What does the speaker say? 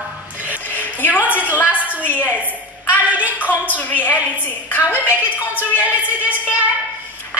You wrote it last 2 years and it didn't come to reality. Can we make it come to reality this year?